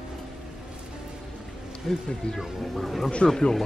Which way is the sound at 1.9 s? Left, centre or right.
Centre.